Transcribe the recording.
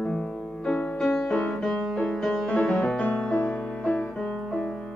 (no speech)